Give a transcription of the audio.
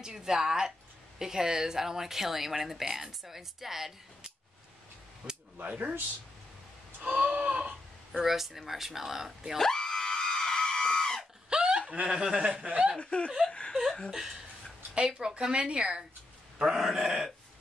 Do that because I don't want to kill anyone in the band. So instead, Lighters? We're roasting the marshmallow. The only April, come in here. Burn it!